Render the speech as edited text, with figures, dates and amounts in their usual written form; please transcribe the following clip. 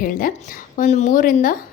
ಹೇಳಿದೆ. ಒಂದು 3ರಿಂದ.